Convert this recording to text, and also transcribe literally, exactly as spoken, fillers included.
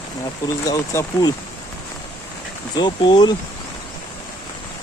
हा फुरुसगावचा पूल, जो पूल.